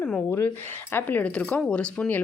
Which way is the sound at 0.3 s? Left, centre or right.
Left.